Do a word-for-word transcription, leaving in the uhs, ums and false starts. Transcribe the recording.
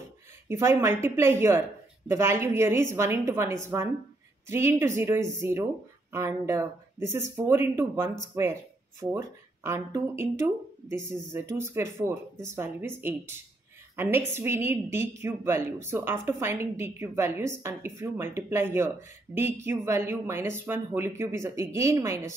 If I multiply here, the value here is one into one is one, three into zero is zero, and uh, this is four into one square, four, and two into this is two square four, this value is eight. And next we need d cube value. So after finding d cube values, and if you multiply here, d cube value minus one whole cube is again minus.